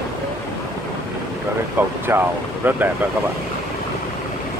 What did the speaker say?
Các cái cổng chào rất đẹp đó các bạn.